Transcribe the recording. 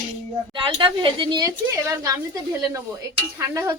ডালটা ভেজে নিয়েছি, এবার গামলিতে ঢেলে নেবো। একটু ঠান্ডা হতে।